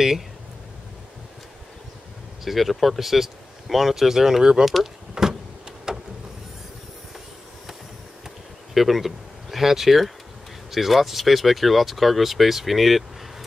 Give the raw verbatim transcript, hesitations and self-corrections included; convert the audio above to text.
So he's got your park assist monitors there on the rear bumper. If you open up the hatch here, so there's lots of space back here, lots of cargo space if you need it.